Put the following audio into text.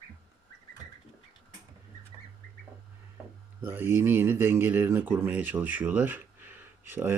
Daha yeni yeni dengelerini kurmaya çalışıyorlar. İşte.